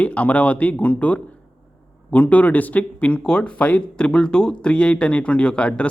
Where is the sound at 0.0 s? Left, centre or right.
Left.